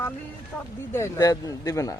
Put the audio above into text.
দিবে না।